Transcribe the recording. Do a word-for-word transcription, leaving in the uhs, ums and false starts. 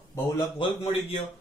બહુલક વર્ગ મળી ગયો.